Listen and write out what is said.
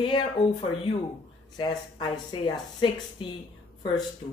Care over you, says Isaiah 60 verse 2.